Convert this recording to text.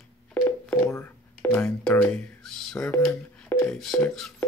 4 9 3 7 8 6.